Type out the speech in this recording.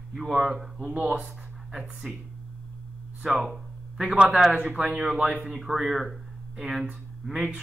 You are lost at sea. So think about that as you plan your life and your career, and make